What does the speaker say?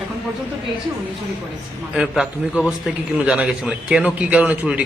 এখন পর্যন্ত পেয়েছি উনি চুরি করেছে। প্রাথমিক অবস্থায় কি কোনো জানা গেছে, মানে কেন কি কারণে চুরি?